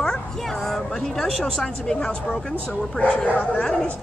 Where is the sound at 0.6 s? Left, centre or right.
Centre.